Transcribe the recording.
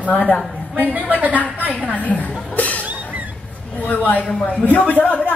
มาดังเนี่ย ไม่นึกว่าจะดังใกล้ขนาดนี้ โวยวายทำไม มึงคิดว่ามึงจะรอดไม่ได้